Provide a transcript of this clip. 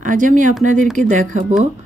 আজ আমি আপনাদেরকে দেখাবো।